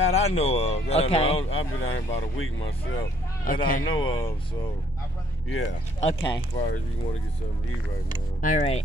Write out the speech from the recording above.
That I know of. That I know. I've been out here about a week myself. That I know of, so yeah. Okay. As far as you want to get something to eat right now. All right.